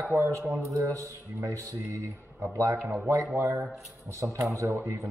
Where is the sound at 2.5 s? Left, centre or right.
Right.